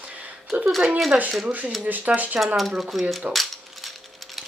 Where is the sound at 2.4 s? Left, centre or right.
Centre.